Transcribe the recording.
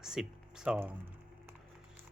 10 ซอง